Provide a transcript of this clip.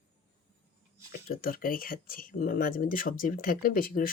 একটু তরকারি খাচ্ছি। মাঝে মধ্যে সবজি থাকলে বেশি করে।